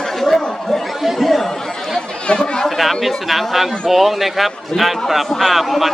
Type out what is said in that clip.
สนามเป็นสนามทางโค้งนะครับ การปรับภาพมัน